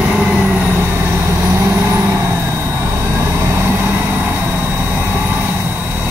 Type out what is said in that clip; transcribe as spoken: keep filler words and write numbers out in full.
(no speech)